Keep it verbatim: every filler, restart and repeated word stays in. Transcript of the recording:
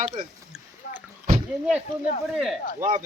Ні, ні, то не бери. Ладно.